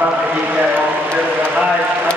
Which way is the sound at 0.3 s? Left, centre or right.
Right.